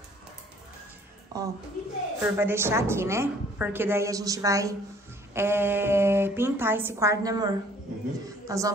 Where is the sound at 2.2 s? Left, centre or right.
Centre.